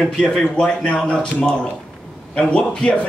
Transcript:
In PFA right now, not tomorrow. And what PFA